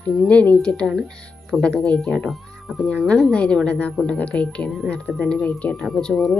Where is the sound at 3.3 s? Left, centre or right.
Centre.